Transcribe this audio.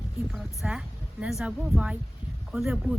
І про це не забувай, коли будеш.